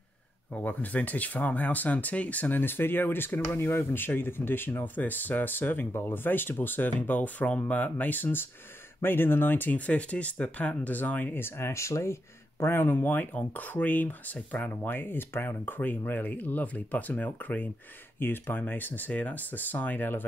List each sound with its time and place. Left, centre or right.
0.6 s speech: left
11.4 s speech: left
14.7 s speech: left